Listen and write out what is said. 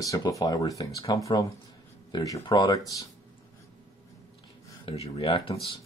Simplify where things come from. There's your products. There's your reactants.